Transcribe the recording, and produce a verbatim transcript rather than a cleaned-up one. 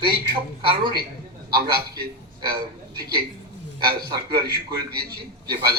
তো এইসব কারণে আমরা আজকে থেকে সার্কুলার ইস্যু করে দিয়েছি যে বাজার।